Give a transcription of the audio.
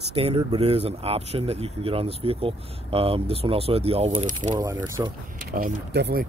Standard, but it is an option that you can get on this vehicle. This one also had the all-weather floor liner. So definitely.